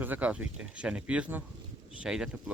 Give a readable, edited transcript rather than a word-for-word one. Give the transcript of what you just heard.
Заказуйте, ще не пізно, ще йде тепло.